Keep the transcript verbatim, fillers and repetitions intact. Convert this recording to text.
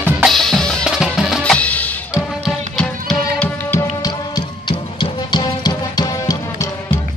(no speech)